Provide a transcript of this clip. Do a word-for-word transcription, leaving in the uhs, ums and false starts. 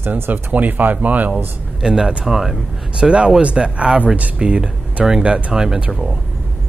Of twenty-five miles in that time. So that was the average speed during that time interval.